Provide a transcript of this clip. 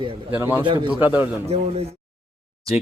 যেন মানুষকে ধোঁকা দেওয়ার জন্য। যেমন। যে।